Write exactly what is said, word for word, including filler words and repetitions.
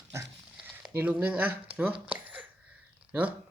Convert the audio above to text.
อ่ะ นี่ลูกนึงอ่ะหนู หนู